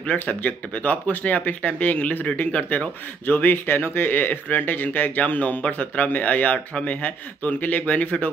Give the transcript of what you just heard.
Subject पे। तो आप कुछ नहीं, आप इस टाइम पे इंग्लिश रीडिंग करते रहो। जो भी स्टेनो के स्टूडेंट है जिनका एग्जाम नवंबर 17 में या 18 में है तो उनके लिए एक बेनिफिट होगा।